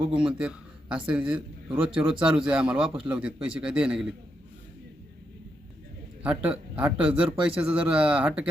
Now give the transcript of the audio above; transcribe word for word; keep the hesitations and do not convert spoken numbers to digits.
बघू म्हणतात. असं म्हणजे रोजच्या रोज चालूच आहे. आम्हाला वापस लावतात, पैसे काय देण्या गेले. हट्ट हट्ट जर पैशाचा जर हट्ट केला.